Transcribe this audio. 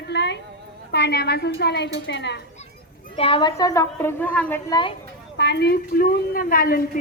पाण्यापासून चालायचो त्यांना. त्यावाचा डॉक्टर सांगितलाय पाणी उकलून घालून.